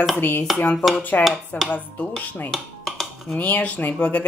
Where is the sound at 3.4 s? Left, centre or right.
Left.